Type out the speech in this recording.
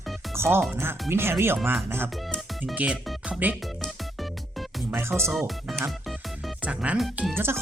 Call นะฮะวินแฮร์รี่ออกมานะครับ1 gauge top deck 1ใบเข้า soul นะครับ จากนั้นกินก็จะ